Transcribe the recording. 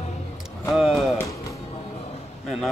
Man,